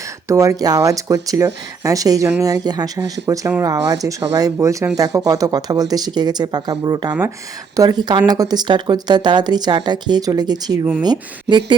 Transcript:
তো আর কি আওয়াজ করছিল, সেই জন্যই আর কি হাসাহাসি করছিলাম ওর আওয়াজে। সবাই বলছিলাম দেখো কত কথা বলতে শিখে গেছে পাকা বুড়োটা আমার। তো আর কি কান্না করতে স্টার্ট করছে, তাই তাড়াতাড়ি চাটা খেয়ে চলে গেছি রুমে। দেখতে।